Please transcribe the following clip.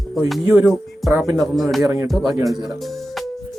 അപ്പോൾ ഈ ഒരു ട്രാപ്പിന്റെ അകത്തുനിന്ന് വെളിയിറങ്ങിയിട്ട് ബാക്കി കാണിച്ചു തരാം.